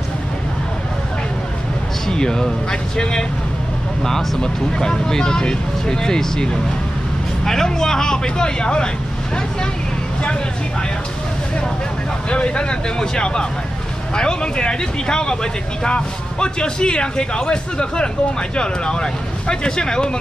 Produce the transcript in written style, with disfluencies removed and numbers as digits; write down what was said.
企鹅。来1000个。拿什么土改的妹都可以这些个。哎，拢有啊吼，别带伊啊，好来。香鱼。香鱼700啊。要买等等电话下好不好？来，我问一下，你猪跤我买一个猪跤，我招四个人客到尾，四个客人跟我买就好了，来，啊，招先来我问。